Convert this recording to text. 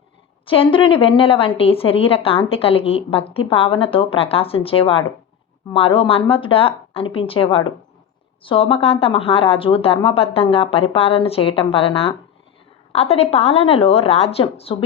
చంద్రుని వెన్నెల వంటి శరీర కాంతి కలిగి భక్తి భావనతో ప్రకాశించేవాడు. మరో మన్మథుడా అనిపించేవాడు. సోమకాంత మహారాజు ధర్మబద్ధంగా పరిపాలన చేయటం వలన అతడి పాలనలో రాజ్యం.